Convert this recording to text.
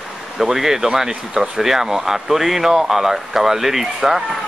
Dopodiché domani ci trasferiamo a Torino, alla Cavallerizza.